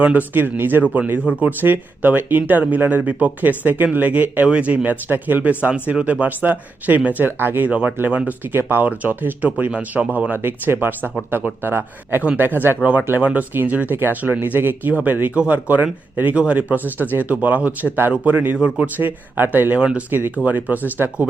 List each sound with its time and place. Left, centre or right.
0.0 s speech: right
7.7 s a man's voice: centre
18.9 s speech: right
19.8 s speech: centre
20.1 s speech: right